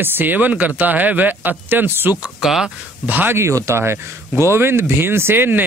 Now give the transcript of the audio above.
Seven करता है वह अत्यंत सुख का भागी होता है। गोविंद भीमसेन ने।